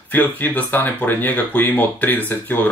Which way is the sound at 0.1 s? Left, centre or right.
Left.